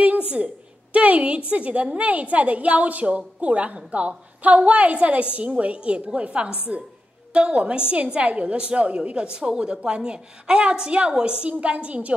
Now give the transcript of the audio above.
君子对于自己的内在的要求固然很高，他外在的行为也不会放肆。跟我们现在有的时候有一个错误的观念，哎呀，只要我心干净就。